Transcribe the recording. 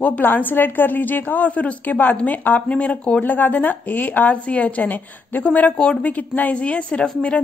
वो plan select कर लीजिएगा और फिर उसके बाद में आपने मेरा कोड लगा देना ARCHNA। देखो मेरा कोड भी कितना इजी है, सिर्फ मेरा